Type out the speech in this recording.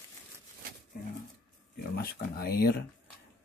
Ya, tinggal masukkan air.